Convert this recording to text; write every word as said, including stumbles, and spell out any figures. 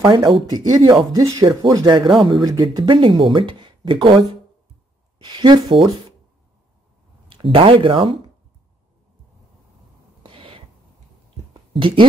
Find out the area of this shear force diagram, we will get the bending moment, because shear force diagram, the